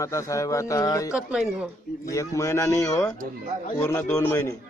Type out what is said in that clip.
आता साहेब, आता एकच महिना. एक महिना नाही हो, पूर्ण 2 महिने.